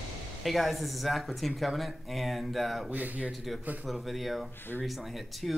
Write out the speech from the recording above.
Hey guys, this is Zach with Team Covenant, and we are here to do a quick little video. We recently hit 2